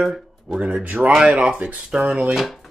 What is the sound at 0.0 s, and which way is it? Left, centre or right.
Speech, centre.